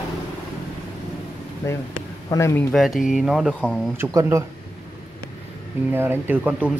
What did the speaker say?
Đây, con này mình về thì nó được khoảng chục cân thôi. Mình đánh từ Kon Tum.